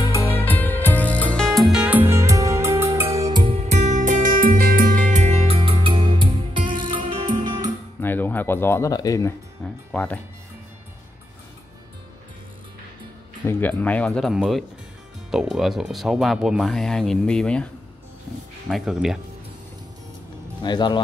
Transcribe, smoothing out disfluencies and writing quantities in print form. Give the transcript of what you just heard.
Này dùng hai quả gió rất là êm này. Đấy, quạt đây. Linh kiện máy còn rất là mới. Tủ 63V mà 22.000 mi nhá. Máy cực đẹp. Này ra loa.